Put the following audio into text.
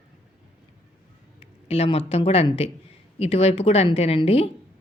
ఇలా మొత్తం కూడా అంతే. ఇటువైపు కూడా అంతేనండి.